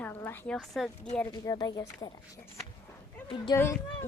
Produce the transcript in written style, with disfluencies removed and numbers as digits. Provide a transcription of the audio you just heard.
İnşallah. Yoksa diğer videoda göstereceğiz. Videoyu.